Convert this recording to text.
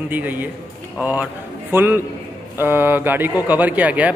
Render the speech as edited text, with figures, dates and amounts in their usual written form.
दी गई है और फुल गाड़ी को कवर किया गया है।